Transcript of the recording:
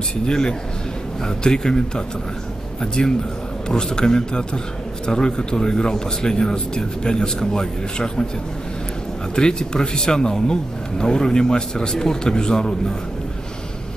Сидели три комментатора. Один просто комментатор, второй, который играл последний раз в пионерском лагере в шахмате, а третий профессионал, ну, на уровне мастера спорта международного.